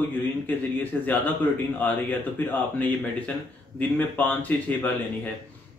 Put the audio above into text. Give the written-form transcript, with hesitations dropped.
Urine के ज़रिए से ज़्यादा प्रोटीन आ रही है तो फिर आपने ये मेडिसिन दिन में 5 से 6 बार लेनी है।